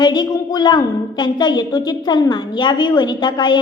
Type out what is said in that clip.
हळदी कुंकू लावून त्यांचा यथोचित सन्मान यावेळी वनिता काळे.